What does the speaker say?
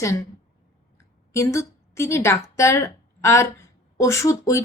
কিন্তু তিনি ডাক্তার আর ওষুধ ওই।